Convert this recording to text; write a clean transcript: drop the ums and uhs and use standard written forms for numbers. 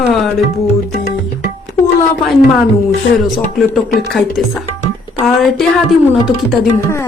আরে বৌদি, পোলা পাইন মানুষ, এর চকলেট টকলেট খাইতেছা, তার টেহা দিমু না তো কিতা দিমু?